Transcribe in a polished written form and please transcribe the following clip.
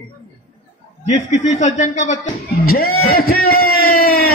जिस किसी सज्जन का बच्चा। जय श्री।